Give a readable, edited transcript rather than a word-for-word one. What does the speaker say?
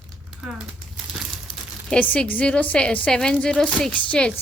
हां. हे 706चेच.